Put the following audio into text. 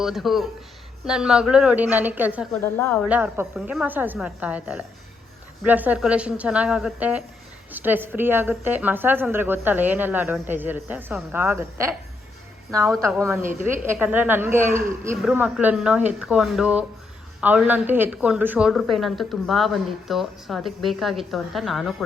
ಹೌದು, ನನ್ನ ಮಗಳು ನೋಡಿ, ನನಗೆ ಕೆಲಸ ಕೊಡಲ್ಲ, ಅವಳೇ ಅವ್ರ ಪಪ್ಪಂಗೆ ಮಸಾಜ್ ಮಾಡ್ತಾ ಇದ್ದಾಳೆ. ಬ್ಲಡ್ ಸರ್ಕ್ಯುಲೇಷನ್ ಚೆನ್ನಾಗಾಗುತ್ತೆ, ಸ್ಟ್ರೆಸ್ ಫ್ರೀ ಆಗುತ್ತೆ. ಮಸಾಜ್ ಅಂದರೆ ಗೊತ್ತಲ್ಲ ಏನೆಲ್ಲ ಅಡ್ವಾಂಟೇಜ್ ಇರುತ್ತೆ. ಸೊ ಹಂಗಾಗುತ್ತೆ. ನಾವು ತಗೊಂಬಂದಿದ್ವಿ, ಯಾಕಂದರೆ ನನಗೆ ಇಬ್ಬರು ಮಕ್ಕಳನ್ನು ಎತ್ಕೊಂಡು, ಅವಳನ್ನಂತೂ ಎತ್ಕೊಂಡು ಶೋಲ್ಡ್ರ್ ಪೇನ್ ಅಂತೂ ತುಂಬ ಬಂದಿತ್ತು. ಸೊ ಅದಕ್ಕೆ ಬೇಕಾಗಿತ್ತು ಅಂತ ನಾನು ಕೂಡ.